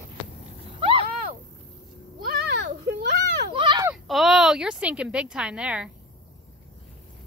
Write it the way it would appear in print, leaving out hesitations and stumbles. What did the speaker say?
Whoa! Whoa! Whoa! Whoa! Oh, you're sinking big time there.